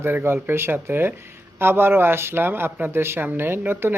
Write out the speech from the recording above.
গল্পের সাথে আবারও আসলাম আপনাদের সামনে নতুন।